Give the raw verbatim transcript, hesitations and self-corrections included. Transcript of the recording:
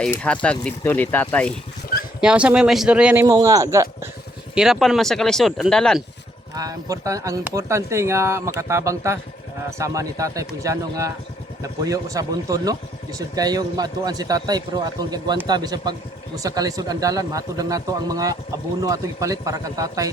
Ihatag didto ni tatay. Nya unsa may maistorya nimo nga ga, hirapan man sa kalisod ang dalan? Ah, important ang importante nga makatabang ta ah, sama ni Tatay Ponciano nga napuyo ko sa buntod, no. Lisod kayong maatuan si Tatay, pero atong gagwanta bisan pag usa ka lisod ang dalan, mahatod lang nato ang mga abono atong ipalit para kang Tatay.